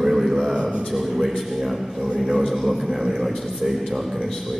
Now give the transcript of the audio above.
Really loud until he wakes me up. And when he knows I'm looking at him, he likes to fake talk in his sleep.